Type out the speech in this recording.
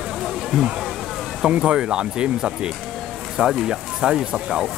東區男子50字，11月1、11月19。